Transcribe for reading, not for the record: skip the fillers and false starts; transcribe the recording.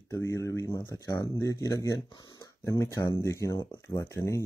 චිත්ත වීර්ය විමර්ශ ඡන්දය කියලා කියන්නේ. දැන් මේ ඡන්දය කියන වචනේ.